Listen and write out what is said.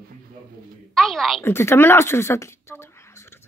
أيوه. انت تعمل 10 ساتلت.